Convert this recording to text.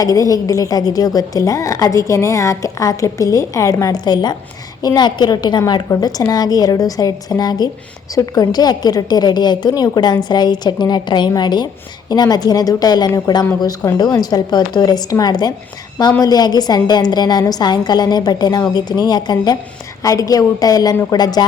ಆಗಿದೆ, ಹೇಗೆ ಡಿಲೀಟ್ ಆಗಿದೆಯೋ ಗೊತ್ತಿಲ್ಲ, ಅದಕ್ಕೇ ಆ ಕ್ಲಿಪ್ಪಲ್ಲಿ ಆ್ಯಡ್ ಮಾಡ್ತಾಯಿಲ್ಲ. ಇನ್ನು ಅಕ್ಕಿ ರೊಟ್ಟಿನ ಮಾಡಿಕೊಂಡು ಚೆನ್ನಾಗಿ ಎರಡು ಸೈಡ್ ಚೆನ್ನಾಗಿ ಸುಟ್ಕೊಂಡ್ರೆ ಅಕ್ಕಿ ರೊಟ್ಟಿ ರೆಡಿ ಆಯಿತು. ನೀವು ಕೂಡ ಒಂದ್ಸಲ ಈ ಚಟ್ನಿನ ಟ್ರೈ ಮಾಡಿ. ಇನ್ನು ಮಧ್ಯಾಹ್ನದ ಊಟ ಎಲ್ಲನೂ ಕೂಡ ಮುಗಿಸ್ಕೊಂಡು ಒಂದು ಸ್ವಲ್ಪ ಹೊತ್ತು ರೆಸ್ಟ್ ಮಾಡಿದೆ. ಮಾಮೂಲಿಯಾಗಿ ಸಂಡೇ ಅಂದರೆ ನಾನು ಸಾಯಂಕಾಲನೇ ಬಟ್ಟೆನ ಒಗಿತೀನಿ, ಯಾಕಂದರೆ ಅಡುಗೆ ಊಟ ಎಲ್ಲನೂ ಕೂಡ.